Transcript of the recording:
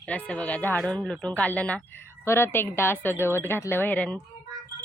तर असं बघा, झाडून लुटून काढलं ना, परत एकदा असं गवत घातलं वैरण.